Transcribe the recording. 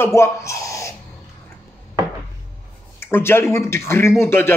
Gwa u dzhia whipped cream u ḓodza.